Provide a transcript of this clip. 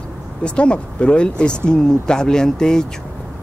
estómago, pero él es inmutable ante ello.